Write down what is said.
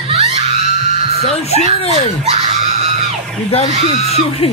Start shooting! You gotta keep shooting.